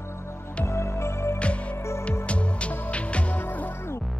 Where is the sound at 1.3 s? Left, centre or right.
Left.